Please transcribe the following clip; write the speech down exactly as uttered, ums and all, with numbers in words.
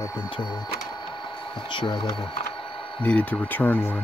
I've been told. Not sure I've ever needed to return one.